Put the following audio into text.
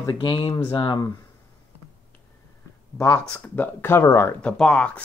The game's box, the cover art, the box.